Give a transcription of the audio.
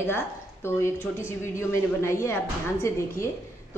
तो एक छोटी सी वीडियो मैंने बनाई है, आप ध्यान से देखिए।